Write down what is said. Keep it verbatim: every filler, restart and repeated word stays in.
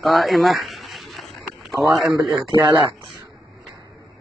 قائمة قوائم بالاغتيالات.